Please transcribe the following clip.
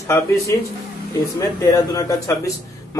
26 inch, इसमें 13 दूना का 26।